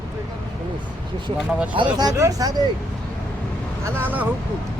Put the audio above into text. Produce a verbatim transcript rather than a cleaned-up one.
ধন্যবাদ সবাইকে। সাদিক সাদিক আলা আলা হুকুম।